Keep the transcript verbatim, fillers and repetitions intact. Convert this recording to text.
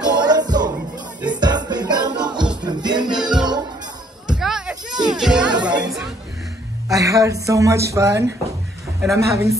Corazón, estás pegando justo, entiéndelo. Guys, I had so much fun and I'm having